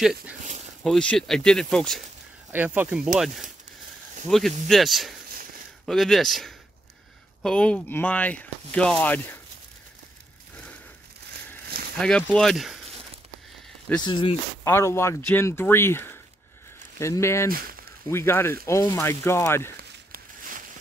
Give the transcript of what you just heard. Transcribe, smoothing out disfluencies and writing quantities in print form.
Shit. Holy shit, I did it, folks. I got fucking blood. Look at this. Look at this. Oh my God. I got blood. This is an Ottolock Gen 3. And man, we got it. Oh my God.